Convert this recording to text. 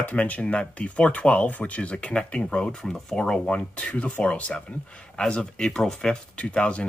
To mention that the 412, which is a connecting road from the 401 to the 407, as of April 5th, 2000.